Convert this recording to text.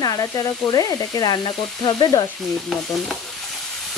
নাড়াচাড়া করে এটাকে রান্না করতে হবে 10 মিনিট মতন।